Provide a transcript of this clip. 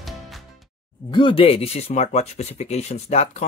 Good day, this is smartwatchspecifications.com.